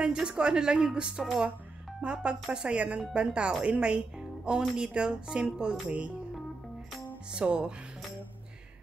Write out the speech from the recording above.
Diyos ko, ano lang yung gusto ko, makapagpasaya ng ibang tao in my own little simple way. So,